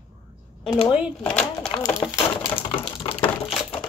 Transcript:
Annoyed? Mad? I don't know.